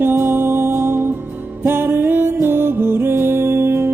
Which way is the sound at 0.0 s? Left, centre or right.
Right.